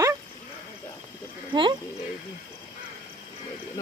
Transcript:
ହେଁ?